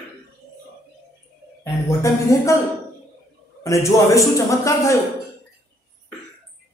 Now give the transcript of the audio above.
And what a miracle! અને જો હવે શું ચમત્કાર થયો!